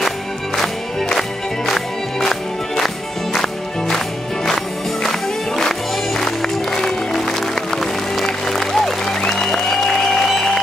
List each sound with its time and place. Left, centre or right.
1.7 s music: centre
5.6 s music: centre